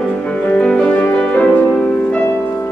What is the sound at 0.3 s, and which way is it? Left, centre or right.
Music, centre.